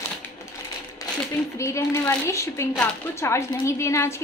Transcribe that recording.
Shipping free रहने वाली है, शिपिंग का आपको चार्ज नहीं देना आज के।